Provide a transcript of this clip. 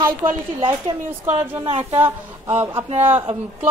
High quality life time use করার জন্য একটা আপনারা।